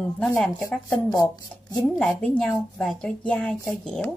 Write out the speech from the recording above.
Nó làm cho các tinh bột dính lại với nhau và cho dai, cho dẻo.